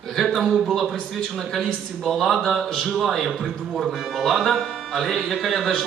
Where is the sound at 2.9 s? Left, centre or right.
Centre.